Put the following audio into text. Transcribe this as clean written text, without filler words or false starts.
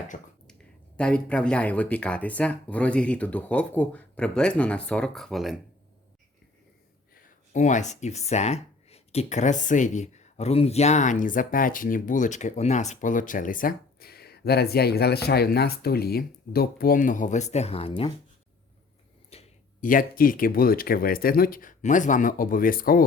Та відправляю випікатися в розігріту духовку приблизно на 40 хвилин. Ось і все. Які красиві, рум'яні, запечені булочки у нас получилися. Зараз я їх залишаю на столі до повного вистигання. Як тільки булочки вистигнуть, ми з вами обов'язково